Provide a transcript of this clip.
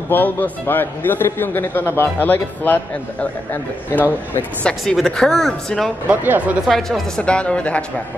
Bulbous bike. Hindi ko trip yung ganito na back. I like it flat and like sexy with the curves, you know? But yeah, so that's why I chose the sedan over the hatchback.